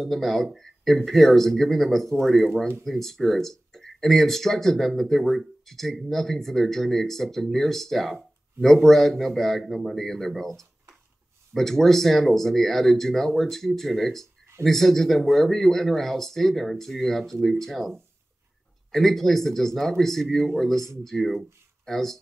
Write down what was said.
Them out in pairs and giving them authority over unclean spirits. And he instructed them that they were to take nothing for their journey except a mere staff, no bread, no bag, no money in their belt, but to wear sandals. And he added, do not wear two tunics. And he said to them, wherever you enter a house, stay there until you have to leave town. Any place that does not receive you or listen to you, as